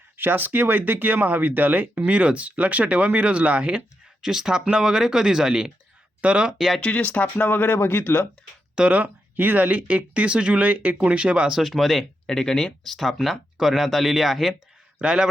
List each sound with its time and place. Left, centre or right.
0.2 s speech: right
4.2 s speech: centre
6.7 s speech: left
8.7 s speech: right
9.0 s speech: right
11.5 s speech: centre
14.9 s a man's voice: centre